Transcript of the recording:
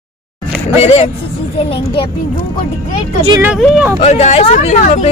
मेरे अच्छी चीजें लेंगे, अपनी रूम को डेकोरेट करेंगे। और गाइस अभी हम अपने।